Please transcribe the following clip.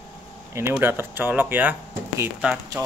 Ini udah tercolok ya. Kita